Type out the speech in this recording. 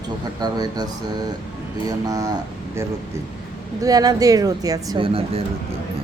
চোখারটার wait আছে 2 আনা 1.5 রত্তি। 2 আনা 1.5 রতি আছে। 2 আনা 1.5 রত্তি।